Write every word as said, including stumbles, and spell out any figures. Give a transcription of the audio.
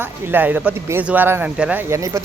இல்லை இதை பற்றி பேசுவாரா என்னன்னு தெரியல. என்னை பற்றி.